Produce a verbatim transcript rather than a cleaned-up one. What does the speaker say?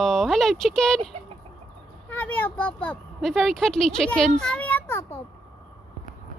Oh, hello, chicken. Hurry up, up, up. They're very cuddly chickens. Hurry up, up, up.